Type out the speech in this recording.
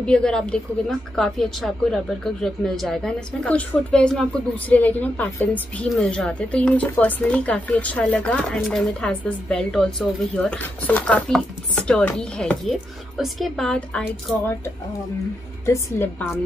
भी अगर आप देखोगे ना, काफ़ी अच्छा आपको रबर का ग्रिप मिल जाएगा। एंड इसमें कुछ फुटवेयर्स में आपको दूसरे like you know patterns भी मिल जाते हैं, तो ये मुझे पर्सनली काफ़ी अच्छा लगा। And then it has this belt also over here, so काफ़ी स्टर्डी है ये। उसके बाद I got this lip balm.